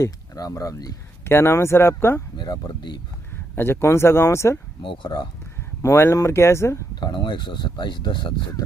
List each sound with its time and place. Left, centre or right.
0.0 s speech: left
1.2 s speech: left
2.3 s speech: left
3.5 s speech: left
4.8 s speech: left
5.8 s speech: left
7.0 s speech: left